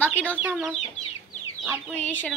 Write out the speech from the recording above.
बाकी दोस्तों हम आपको ये।